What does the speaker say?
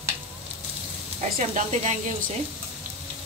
ऐसे हम डालते जाएंगे उसे।